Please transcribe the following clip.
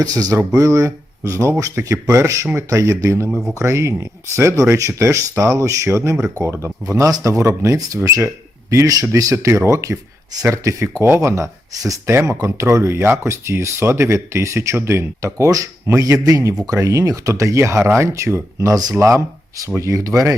Це зробили знову ж таки першими та єдиними в Україні. Це, до речі, теж стало ще одним рекордом. В нас на виробництві вже більше 10 років сертифікована система контролю якості ISO 9001. Також ми єдині в Україні, хто дає гарантію на злам своїх дверей.